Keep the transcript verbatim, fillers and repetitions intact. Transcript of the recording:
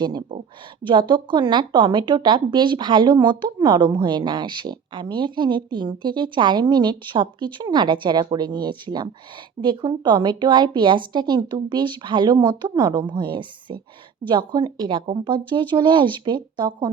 নেব, যতক্ষণ না টমেটোটা বেশ ভালো মতো নরম হয়ে না আসে। আমি এখানে তিন থেকে চার মিনিট সব কিছু নাড়াচাড়া করে নিয়েছিলাম। দেখুন, টমেটো আর পেঁয়াজটা কিন্তু বেশ ভালো মতো নরম হয়ে এসছে। যখন এরকম পর্যায়ে চলে আসবে তখন।